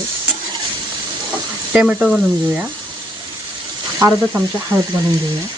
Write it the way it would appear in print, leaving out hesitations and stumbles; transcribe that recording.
Tomato घालून घेऊया. अर्धा चमचा हळद घालून घेऊया.